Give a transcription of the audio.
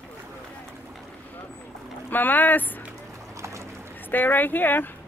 Mamas, stay right here.